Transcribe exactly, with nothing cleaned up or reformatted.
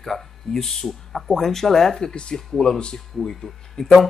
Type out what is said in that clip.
Isso, a corrente elétrica que circula no circuito. Então,